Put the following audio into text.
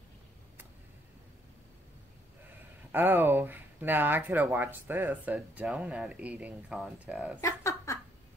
Oh, now I could have watched this, a donut eating contest.